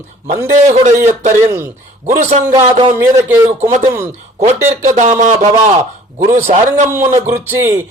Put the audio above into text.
మందేహుడయ్యత్తరిన్ గురు సంఘాతం మీదకే కుమతిం కోటిర్కధామా భవ గురు శార్ంగమ్మున గుర్చి.